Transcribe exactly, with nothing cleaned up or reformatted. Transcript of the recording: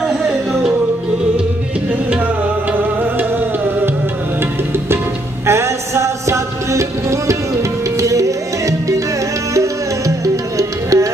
लोक। ऐसा सतगुर जे मिले।